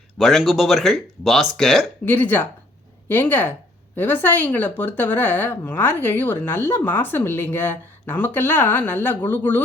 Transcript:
வழங்குபவர்கள் பாஸ்கர், கிரிஜா. ஏங்க, விவசாயிங்களை பொறுத்தவரை மார்கழி ஒரு நல்ல மாதம் இல்லைங்க. நமக்கெல்லாம் நல்லா குளு குளு.